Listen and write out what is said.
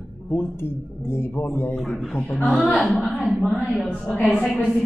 Punti dei voli aerei di compagnie Ah, miles. Ok, sai questi.